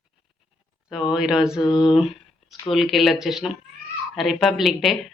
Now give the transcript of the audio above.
So ఈరోజు స్కూల్కి వెళ్ళి వచ్చేసినాం. Republic day.